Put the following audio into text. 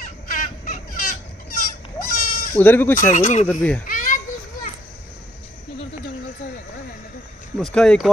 उधर भी कुछ है, बोलो उधर भी है। उधर तो जंगल सा लग रहा है, रहने दो। उसका एक।